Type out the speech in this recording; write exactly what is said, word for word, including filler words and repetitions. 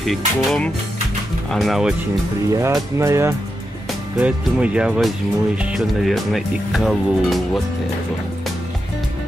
Кофейком. Она очень приятная. Поэтому я возьму еще, наверное, и колу вот эту.